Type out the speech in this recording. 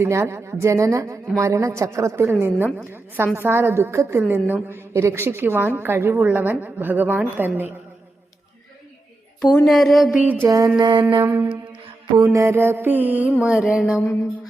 അതിനാൽ ജനന മരണചക്രത്തിൽ നിന്നും സംസാര ദുഃഖത്തിൽ നിന്നും രക്ഷിക്കുവാൻ കഴിവുള്ളവൻ ഭഗവാൻ തന്നെ. പുനരപി ജനനം പുനരപി മരണം.